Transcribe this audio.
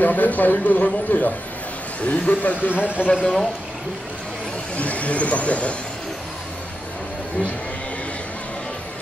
Permettre à Hugo de remonter là. Et Hugo passe devant probablement, puisqu'il était parti après.